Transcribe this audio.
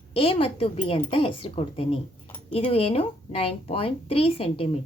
A ಮತ್ತು B ಅಂತ ಹೆಸರು ಕೊಡ್ತೀನಿ. ಇದು ಏನು? 9.3 ಸೆಂಟಿಮೀಟರ್.